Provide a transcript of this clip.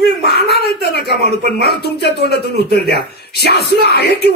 तुम्ही माना नाही तर नका मानू, पण मला तुमच्या तोंडातून उत्तर द्या, शास्त्र आहे की?